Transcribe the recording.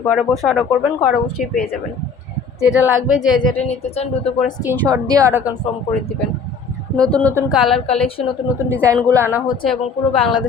ঘরে বসে অর্ডার করবেন, ঘরে বসেই পেয়ে যাবেন। যেটা লাগবে, যে যেটা নিতে চান, দ্রুত করে স্ক্রিনশট দিয়ে অর্ডার কনফার্ম করে দিবেন। নতুন নতুন কালার কালেকশন, নতুন নতুন ডিজাইনগুলো আনা হচ্ছে এবং পুরো বাংলাদেশ।